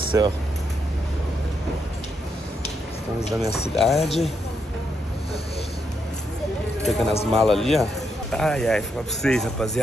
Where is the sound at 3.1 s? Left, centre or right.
Centre.